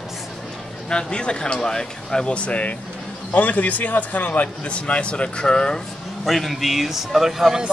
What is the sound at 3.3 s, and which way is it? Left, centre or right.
Speech, left.